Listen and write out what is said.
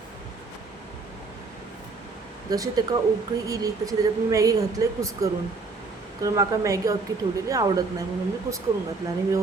जशी ताका उकळी इली तशी त्याच्यात मी मॅगी घातले कुस्करून, कारण माका मॅगी अख्खी ठेवलेली आवडत नाही म्हणून मी कुस्करून घातलं आणि.